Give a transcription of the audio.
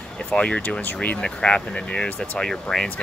If all you're doing is reading the crap in the news, that's all your brain's going